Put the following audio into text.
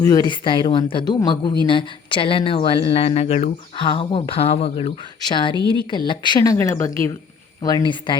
ವಿವರಿಸ್ತಾ ಇರುವಂಥದ್ದು. ಮಗುವಿನ ಚಲನವಲನಗಳು, ಹಾವಭಾವಗಳು, ಶಾರೀರಿಕ ಲಕ್ಷಣಗಳ ಬಗ್ಗೆ ವರ್ಣಿಸ್ತಾ.